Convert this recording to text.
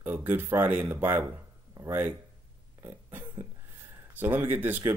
Of Good Friday in the Bible. All right. So let me get this scripture.